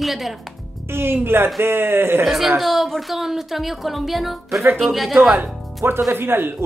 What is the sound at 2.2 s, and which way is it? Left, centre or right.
Speech, centre.